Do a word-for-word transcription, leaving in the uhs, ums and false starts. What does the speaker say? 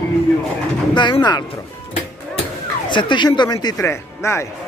Dai, un altro. settecentoventitré, dai.